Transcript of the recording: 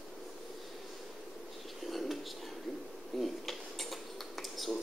Excuse me a moment. So.